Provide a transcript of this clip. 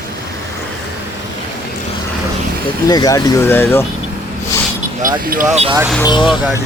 કેટલી ગાડીઓ જાય તો, ગાડીઓ, ગાડીઓ, ગાડીઓ.